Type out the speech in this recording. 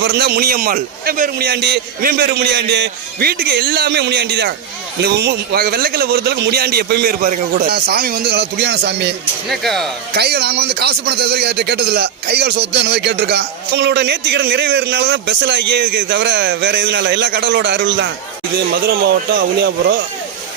பிறந்தா முனியம்மாள். என் பேர் முனியாண்டி, இவன் பேர் முனியாண்டி, வீட்டுக்கு எல்லாமே முனியாண்டி தான். இந்த வெள்ளக்கல்லை பொறுத்தளவுக்கு முனியாண்டி எப்பயுமே இருப்பாருங்க கூட. சாமி வந்து நல்லா துடியான சாமி. கைகள் நாங்கள் வந்து காசு பணத்தை இது வரைக்கும் யார்கிட்ட கேட்டதில்லை. கைகால் சொத்து அந்த மாதிரி கேட்டிருக்கோம். அவங்களோட நேர்த்திக்கடன் நிறைவேறனால தான் ஸ்பெஷல் ஆகியே இருக்குது, தவிர வேற எதுனால எல்லா கடவுளோட அருள் தான். இது மதுரை மாவட்டம் அவனியாபுரம்.